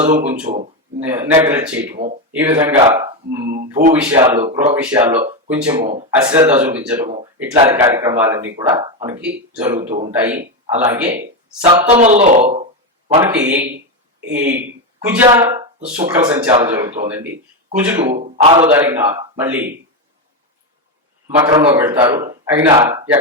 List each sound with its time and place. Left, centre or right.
0.0 s speech: right
1.0 s speech: centre
7.0 s speech: centre
11.6 s speech: centre
13.1 s speech: centre
15.0 s speech: centre
18.2 s a man's voice: right
18.7 s speech: centre
21.2 s speech: centre